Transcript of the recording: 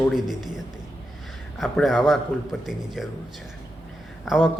છોડી દીધી હતી. આપણે આવા કુલપતિની જરૂર છે. આવા.